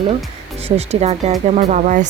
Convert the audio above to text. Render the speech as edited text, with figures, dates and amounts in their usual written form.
ষষ্ঠীর আগে আগে আমার বাবা।